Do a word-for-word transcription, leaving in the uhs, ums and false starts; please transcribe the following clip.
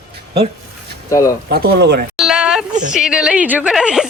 চলো। পাতো হলো করে। শিডুলে হিজু করে।